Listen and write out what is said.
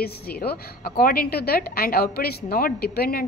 Is 0. According to that, and output is not dependent.